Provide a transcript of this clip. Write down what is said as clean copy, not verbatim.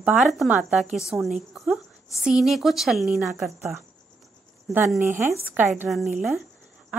भारत माता के सोने को सीने को छलनी ना करता। धन्य है स्क्वाड्रन लीडर।